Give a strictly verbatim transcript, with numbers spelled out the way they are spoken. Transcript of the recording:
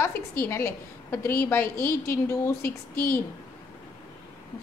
Sixteen അല്ലേ? അപ്പോൾ three by eight into sixteen.